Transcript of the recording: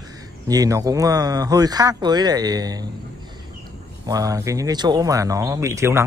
Nhìn nó cũng hơi khác với lại mà những cái chỗ mà nó bị thiếu nắng.